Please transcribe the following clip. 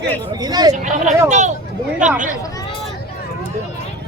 Umuwi na.